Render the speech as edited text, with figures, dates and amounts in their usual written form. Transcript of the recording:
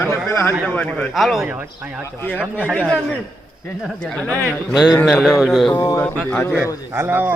હાલો. મયુરને લેવો જોઈએ. આજે. હાલો.